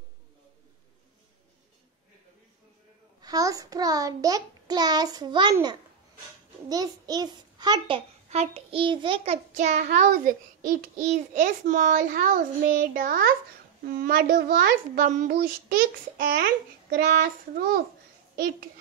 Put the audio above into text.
House project class 1. This is hut. Hut is a kacha house. It is a small house made of mud walls, bamboo sticks and grass roof. It